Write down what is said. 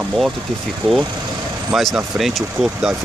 Moto que ficou mais na frente, o corpo da